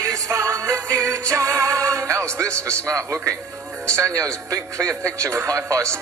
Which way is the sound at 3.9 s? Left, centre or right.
Right.